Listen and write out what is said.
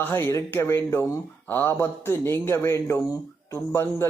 இருக்க வேண்டும், ஆபத்து நீங்க வேண்டும், துன்பங்கள்.